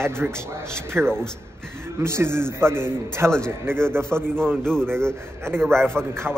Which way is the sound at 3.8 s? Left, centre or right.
Right.